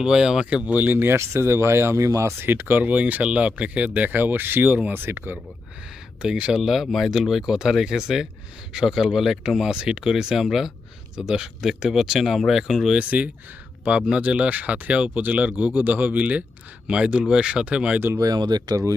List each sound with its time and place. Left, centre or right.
0.0 s speech: centre
0.5 s speech: right
1.1 s speech: right
2.4 s speech: right
6.2 s speech: centre
6.6 s speech: centre
12.9 s speech: right
16.8 s speech: right